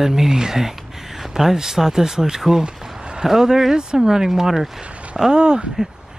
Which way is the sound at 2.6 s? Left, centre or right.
Centre.